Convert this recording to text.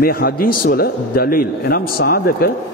මේ හදීස් වල දලීල් එනම් සාධක.